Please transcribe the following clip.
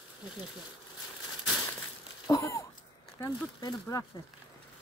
Gel, gel, gel. Tut. Sen tut, beni bırak sen.